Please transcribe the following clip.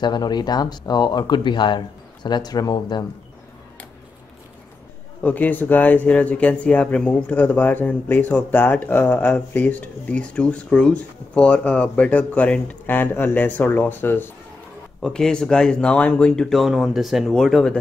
7 or 8 amps, or could be higher. So let's remove them. Okay, so guys, here as you can see, I have removed the wires, and in place of that I have placed these two screws for better current and lesser losses. Okay, so guys, now I'm going to turn on this inverter with the